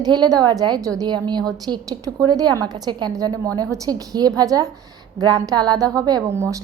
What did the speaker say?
ঢেলে দেওয়া যায়। যদি আমি হচ্ছে একটু একটু করে দিই, আমার কাছে কেন জানি মনে হচ্ছে ঘিয়ে ভাজা গ্রানটা আলাদা হবে এবং মশলা।